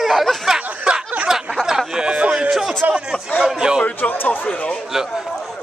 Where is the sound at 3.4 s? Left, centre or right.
Centre.